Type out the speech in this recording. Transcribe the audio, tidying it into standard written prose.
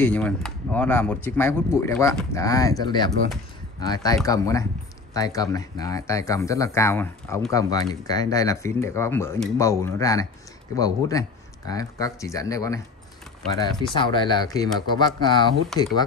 Nhưng mà nó là một chiếc máy hút bụi đấy các bác. Đấy, rất là đẹp luôn. Đấy, tay cầm cái này, tay cầm này, đấy, tay cầm rất là cao này. Ống cầm vào những cái đây là phím để các bác mở những bầu nó ra này, cái bầu hút này, đấy, các chỉ dẫn đây các bác này. Và đây, phía sau đây là khi mà các bác hút thì các bác.